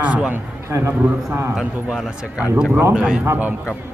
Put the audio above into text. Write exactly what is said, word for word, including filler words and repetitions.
ช่วง ได้รับรู้รับทราบ ท่านผู้ว่าราชการจังหวัดเลยพร้อมกับ